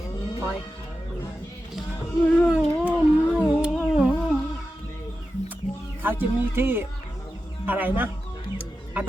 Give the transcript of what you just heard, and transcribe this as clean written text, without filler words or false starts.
พลอย เขาจะมีที่ อะไรนะ